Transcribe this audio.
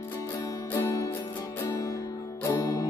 Oh.